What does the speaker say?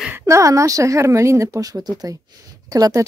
No a nasze hermeliny poszły tutaj. Klateczka.